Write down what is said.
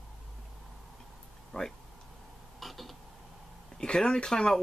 Right. You can only climb up